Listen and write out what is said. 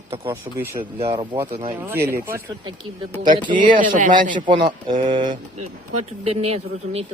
Також, що більше для роботи, на які ліпші? Хочуть такі би були. Такі, щоб менше Хочуть би не зрозуміти.